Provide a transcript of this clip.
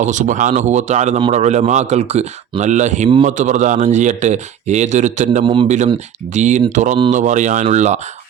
അല്ലാഹു സുബ്ഹാനഹു വ തആല നമ്മുടെ ഉലമാക്കൾക്ക് നല്ല ഹിമ്മത്ത് പ്രദാനം ചെയ്യട്ടെ. ഏതൊരുത്തന്റെ മുമ്പിലും ദീൻ തുറന്നു പറയാനുള്ള,